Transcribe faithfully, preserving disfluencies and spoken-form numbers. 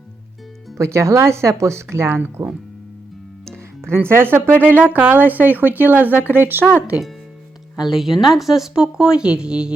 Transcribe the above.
Потяглася по склянку. Принцеса перелякалася і хотіла закричати, але юнак заспокоїв її.